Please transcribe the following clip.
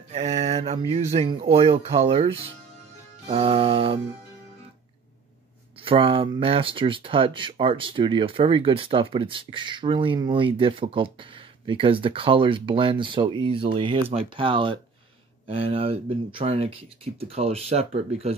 And I'm using oil colors from Mastertouch Art Studio. Very good stuff, but it's extremely difficult because the colors blend so easily. Here's my palette, and I've been trying to keep the colors separate because